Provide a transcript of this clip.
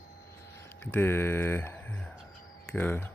근데 그.